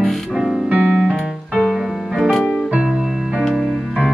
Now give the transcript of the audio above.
(no speech)